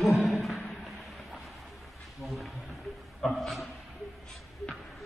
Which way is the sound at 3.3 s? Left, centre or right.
Centre.